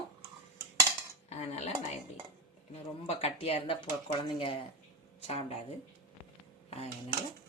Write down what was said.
அதனால் நான் இப்படி, இன்னும் ரொம்ப கட்டியாக இருந்தால் குழந்தைங்க சாப்பிடாது. அதனால்.